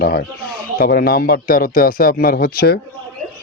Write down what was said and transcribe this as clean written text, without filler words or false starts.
হয়। তারপরে নাম্বার 13-তে আছে আপনার হচ্ছে।